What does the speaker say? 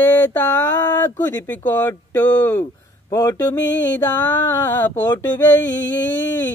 చేత కుదిపి కొట్టు, పోటు మీద పోటు వెయ్యి.